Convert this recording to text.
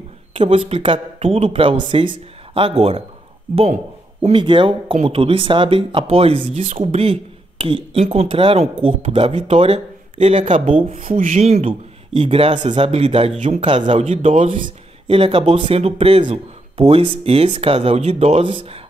Que eu vou explicar tudo para vocês agora. Bom, o Miguel, como todos sabem, após descobrir que encontraram o corpo da Vitória, ele acabou fugindo e, graças à habilidade de um casal de idosos, ele acabou sendo preso, pois esse casal de idosos